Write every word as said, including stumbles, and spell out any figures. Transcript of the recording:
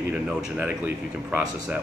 You need to know genetically if you can process that.